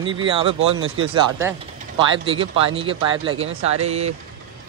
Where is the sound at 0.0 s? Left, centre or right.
Centre.